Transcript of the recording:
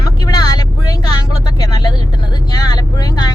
നമുക്കിവിടെ ആലപ്പുഴയും കായംകുളത്തൊക്കെയാണ് നല്ലത് കിട്ടുന്നത്. ഞാൻ ആലപ്പുഴയും